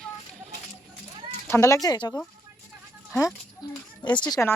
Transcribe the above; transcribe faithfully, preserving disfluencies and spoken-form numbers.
ঠান্ডা লাগছে চকো? হ্যাঁ, এসছিস কেন?